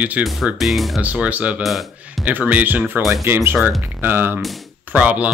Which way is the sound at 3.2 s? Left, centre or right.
Right.